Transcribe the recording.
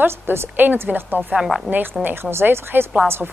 Dus 21 november 1979, heeft plaatsgevonden.